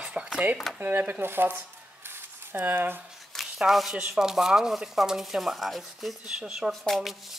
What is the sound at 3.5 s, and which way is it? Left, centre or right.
Speech, centre.